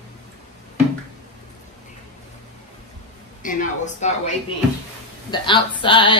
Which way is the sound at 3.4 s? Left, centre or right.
Left.